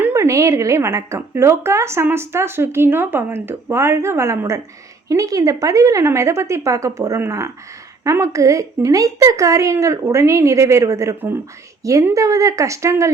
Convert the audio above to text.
அன்பு நேயர்களே வணக்கம். லோகா சமஸ்தா சுகினோ பவந்து. வாழ்க வளமுடன். இன்னைக்கு இந்த பதிவில் நம்ம எதை பற்றி பார்க்க போகிறோம்னா, நமக்கு நினைத்த காரியங்கள் உடனே நிறைவேறுவதற்கும் எந்தவித கஷ்டங்கள்